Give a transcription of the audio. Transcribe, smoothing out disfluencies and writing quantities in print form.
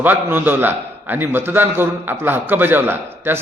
सहभाग नोंदवला आणि मतदान करून आपला हक्क बजावला. त्या.